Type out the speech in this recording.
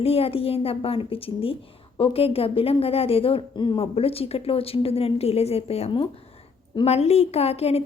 అది ఏందబ్బా అనిపించింది. ఓకే గబ్బిలం కదా, అదేదో మబ్బులో చీకట్లో వచ్చింటుంది అని రియలైజ్ అయిపోయాము. మళ్ళీ కాకి అని.